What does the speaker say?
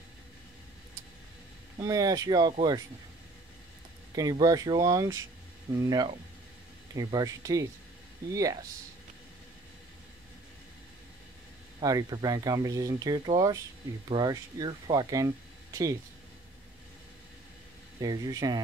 Let me ask you all a question. Can you brush your lungs? No. Can you brush your teeth? Yes. How do you prevent gum disease and tooth loss? You brush your fucking teeth. There's your sound.